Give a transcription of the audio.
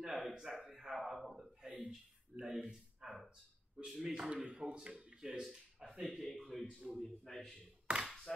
Know exactly how I want the page laid out, which for me is really important because I think it includes all the information. So.